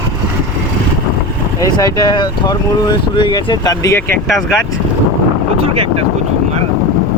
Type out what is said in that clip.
এই সাইডে থর মরুভূমি শুরু হয়ে গেছে, চারদিকে ক্যাকটাস গাছ, প্রচুর ক্যাকটাস, প্রচুর। মার।